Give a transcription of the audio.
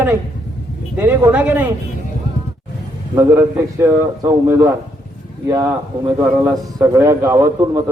नहीं देने को ना के नहीं? नगराध्यक्षाचा उमेदवार, या उमेदवाराला सगळ्या गावातून मत.